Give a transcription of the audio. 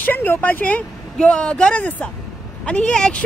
Action घेवपाचें गरज आसा आनी ही एक्शन.